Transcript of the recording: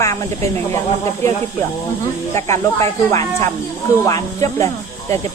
างมันจะเป็นแบบนี้มันจะเปรี้ยวที่เปลือก แต่กัดลงไปคือหวานฉ่ำคือหวานเจี๊ยบเลย แต่จะ